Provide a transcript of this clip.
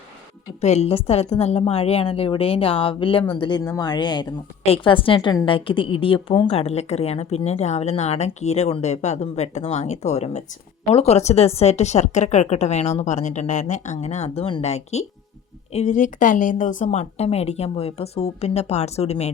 ഇപ്പോൾ എല്ലാ സ്ഥലത്തും നല്ല മഴയാണല്ലോ. ഇവിടെയും രാവിലെ മുതൽ ഇന്ന് മഴയായിരുന്നു. ബ്രേക്ക്ഫാസ്റ്റിനായിട്ട് ഉണ്ടാക്കിയത് ഇടിയപ്പവും കടലക്കറിയാണ്. പിന്നെ രാവിലെ നാടൻ കീര കൊണ്ടുപോയപ്പോൾ അതും പെട്ടെന്ന് വാങ്ങി തോരൻ വെച്ചു. മോള് കുറച്ച് ദിവസമായിട്ട് ശർക്കര കൊഴുക്കട്ട വേണമെന്ന് പറഞ്ഞിട്ടുണ്ടായിരുന്നേ. അങ്ങനെ അതും ഉണ്ടാക്കി. ഇവർ തലേന്ന് ദിവസം മട്ടൻ മേടിക്കാൻ പോയപ്പോൾ സൂപ്പിന്റെ പാർട്സ് കൂടി.